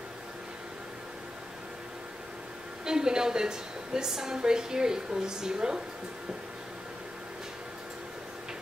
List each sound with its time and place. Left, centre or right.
2.8 s a woman's voice: centre